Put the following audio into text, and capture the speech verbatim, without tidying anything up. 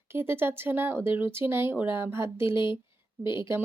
খেতে চাচ্ছে না, ওদের রুচি নাই, ওরা ভাত দিলে কেমন।